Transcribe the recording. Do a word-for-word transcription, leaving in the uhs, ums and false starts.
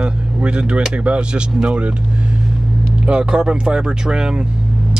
We didn't do anything about it, it's just noted. Uh, carbon fiber trim.